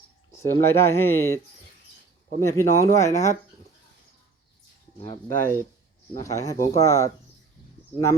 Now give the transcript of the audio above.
เสริมรายได้ให้ พ่อแม่พี่น้องด้วยนะครับ ได้มาขายให้ผมก็ นำ